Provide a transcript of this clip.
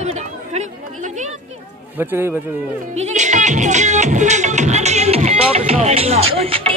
बच गई, बच गई। Stop stop.